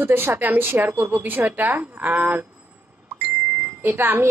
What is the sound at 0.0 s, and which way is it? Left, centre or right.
Speech, right.